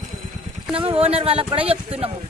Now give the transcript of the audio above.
Owner వాళ్ళకు కూడా చెప్తున్నాము.